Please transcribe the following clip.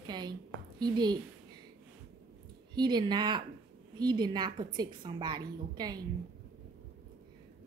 Okay? He did not protect somebody, okay?